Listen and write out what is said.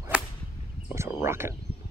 What a rocket.